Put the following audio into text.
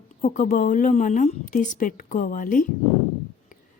ఒక బౌల్లో మనం తీసి పెట్టుకోవాలి.